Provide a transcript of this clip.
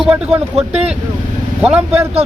పట్టుకొని కొట్టి కులం పేరుతో.